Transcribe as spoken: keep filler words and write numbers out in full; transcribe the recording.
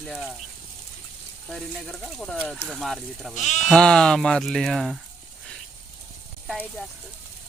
खैरीनगर का कुठं तिथं मारली मित्रा. हा, मारली हा. काय जास्त.